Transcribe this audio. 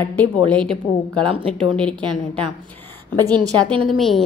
അടിപൊളിയായിട്ട് പൂക്കളം ഇട്ടുകൊണ്ടിരിക്കുകയാണ് കേട്ടോ. അപ്പോൾ ജിൻഷാത്തിനത് മെയിൻ.